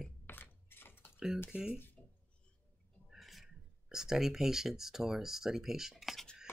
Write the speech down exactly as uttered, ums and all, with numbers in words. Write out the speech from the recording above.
Okay. Study patience, Taurus. Study patience.